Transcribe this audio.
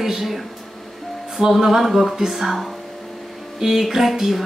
Рыжие, словно Ван Гог писал, и крапива.